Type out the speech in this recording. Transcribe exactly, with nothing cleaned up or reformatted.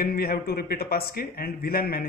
Then we have to repeat a passkey and V LAN management.